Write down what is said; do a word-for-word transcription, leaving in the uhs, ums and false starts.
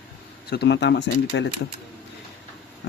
So tumatama sa N B pellet to.